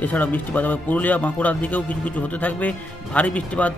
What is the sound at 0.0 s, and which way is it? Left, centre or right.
Speech, left.